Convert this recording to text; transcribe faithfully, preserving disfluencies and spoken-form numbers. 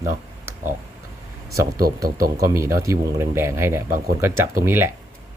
เนาะออก สองตัวตรงๆก็มีเนาะที่วงแดงๆให้เนี่ยบางคนก็จับตรงนี้แหละ